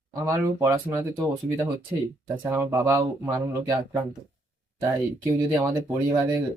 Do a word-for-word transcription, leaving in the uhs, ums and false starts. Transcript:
আমারও পড়াশোনাতে তো অসুবিধা হচ্ছেই, তাছাড়া আমার বাবাও মারণ রোগে আক্রান্ত। তাই কেউ যদি আমাদের পরিবারের।